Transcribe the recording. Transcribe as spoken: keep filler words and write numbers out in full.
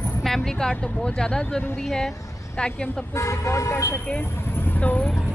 Memory card तो बहुत ज़्यादा ज़रूरी है ताकि हम सब कुछ रिकॉर्ड कर सकें। तो।